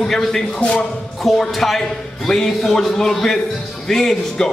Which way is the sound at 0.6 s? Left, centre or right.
Left.